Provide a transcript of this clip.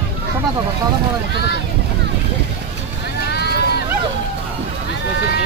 छोटा छोटा, ज़्यादा बड़ा नहीं, छोटा छोटा। इसमें से।